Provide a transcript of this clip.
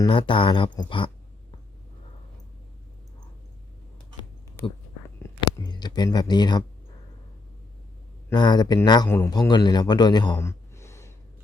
หน้าตานะครับของพระ จะเป็นแบบนี้นะครับ น่าจะเป็นหน้าของหลวงพ่อเงินเลยนะวัดดอนยายหอม